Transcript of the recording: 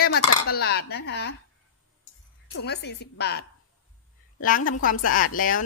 มาจากตลาดนะคะ ถุงละ40 บาท ล้างทำความสะอาดแล้ว